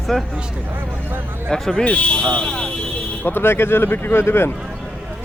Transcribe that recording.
120। কত টাকা কেজি হলে বিক্রি করে দিবেন?